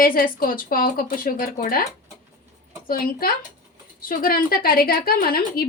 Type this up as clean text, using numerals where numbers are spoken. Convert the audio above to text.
వేసేసుకోవచ్చు పావు cup sugar కూడా. సో ఇంకా షుగర్ అంతా కరిగాక మనం ఈ